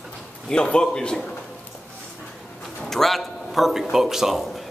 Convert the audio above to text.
You know, folk music, to write the perfect folk song.